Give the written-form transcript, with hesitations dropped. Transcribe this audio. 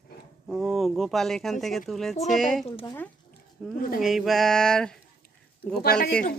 ও গোপাল এখান থেকে তুলেছে। এইবার গোপালকে।